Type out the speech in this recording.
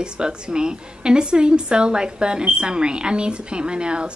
Spoke to me, and this seems so like fun and summery. I need to paint my nails.